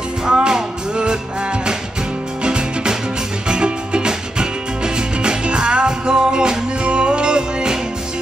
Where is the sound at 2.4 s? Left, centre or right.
Centre.